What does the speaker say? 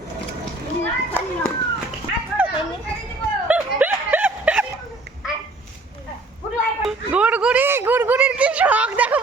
গুড়গুড়ি, গুড়গুড়ির কি শখ দেখো।